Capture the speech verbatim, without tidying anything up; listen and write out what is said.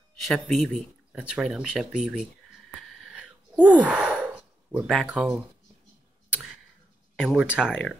Chef Vivi. That's right, I'm Chef Vivi. Whew, we're back home and we're tired.